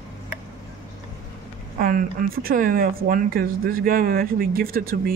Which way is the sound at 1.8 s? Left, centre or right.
Right.